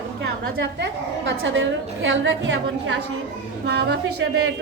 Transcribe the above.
আমরা যাতে বাচ্চাদের খেয়াল রাখি, এমনকি আসি মা বাপ হিসেবে একটু।